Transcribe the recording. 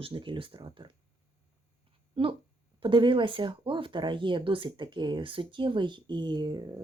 Художник-ілюстратор. Ну, подивилася, у автора є досить таки суттєвий і